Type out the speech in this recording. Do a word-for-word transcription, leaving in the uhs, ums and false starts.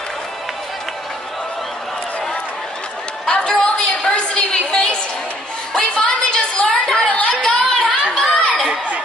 After all the adversity we faced, we finally just learned how to let go and have fun!